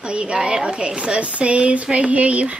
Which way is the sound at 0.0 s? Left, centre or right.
Right.